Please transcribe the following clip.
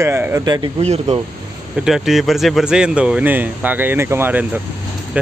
Udah diguyur tuh, udah dibersih-bersihin tuh. Ini pakai ini kemarin tuh.